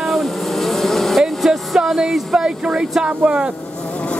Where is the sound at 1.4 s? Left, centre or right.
Centre.